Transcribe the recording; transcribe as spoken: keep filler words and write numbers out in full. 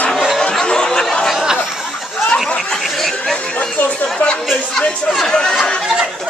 Dat kost een paar niks.